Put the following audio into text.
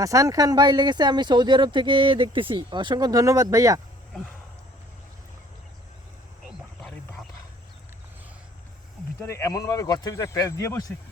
হাসান খান ভাই লেগেছে, আমি সৌদি আরব থেকে দেখতেছি, অসংখ্য ধন্যবাদ ভাইয়া। বাবারে বাবা, ভিতরে এমন ভাবে গর্তের ভিতরে প্যাঁচ দিয়ে বসে।